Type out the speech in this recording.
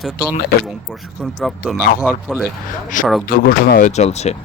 সচেতন এবং প্রশিক্ষণপ্রাপ্ত না হওয়ার ফলে সড়ক দুর্ঘটনা হয়ে চলছে।